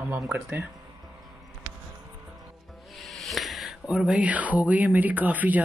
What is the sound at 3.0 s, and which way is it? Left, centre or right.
Speech, centre.